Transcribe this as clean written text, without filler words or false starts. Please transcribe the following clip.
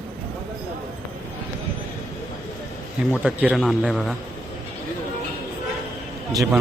हे मोठं किरण आणलं आहे बघा, जे.